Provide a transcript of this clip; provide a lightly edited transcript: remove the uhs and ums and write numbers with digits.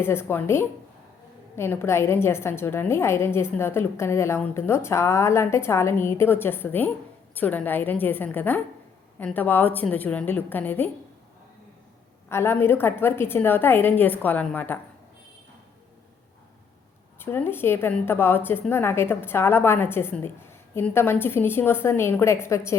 చేసేసుకోండి. నేను ఇప్పుడు ఐరన్ చేస్తాను చూడండి. ఐరన్ చేసిన తర్వాత లుక్ అనేది ఎలా ఉంటుందో చాలా అంటే చాలా నీట్గా వచ్చేస్తుంది. చూడండి, ఐరన్ చేశాను కదా, ఎంత బాగా వచ్చిందో చూడండి లుక్ అనేది. అలా మీరు కట్ వర్క్ ఇచ్చిన తర్వాత ఐరన్ చేసుకోవాలన్నమాట. చూడండి షేప్ ఎంత బాగా వచ్చేసిందో, నాకైతే చాలా బాగా నచ్చేసింది. ఇంత మంచి ఫినిషింగ్ వస్తుందని నేను కూడా ఎక్స్పెక్ట్